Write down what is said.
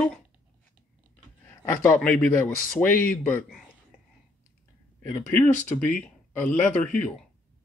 I thought maybe that was suede, but it appears to be a leather heel.